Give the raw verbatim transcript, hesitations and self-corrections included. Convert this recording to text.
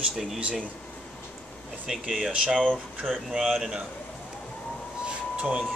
Interesting, using, I think, a, a shower curtain rod and a towing.